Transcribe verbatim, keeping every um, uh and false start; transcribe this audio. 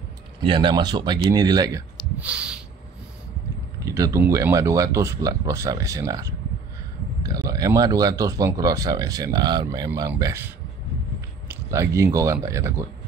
Yang dah masuk pagi ni relax je. Kita tunggu M A dua ratus pula cross up S N R. Kalau M A dua ratus pun cross up S N R memang best. Lagi korang tak payah takut.